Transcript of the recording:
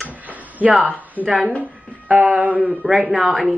Yeah, I'm done. Right now I need